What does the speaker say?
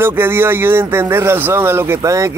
Que Dios ayude a entender razón a los que están.